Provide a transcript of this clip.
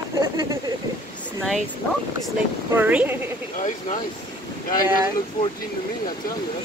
It's nice, no? It's like furry. Oh, he's nice. Yeah, he doesn't look 14 to me, I tell you.